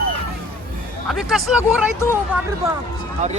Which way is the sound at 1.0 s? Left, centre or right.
Centre.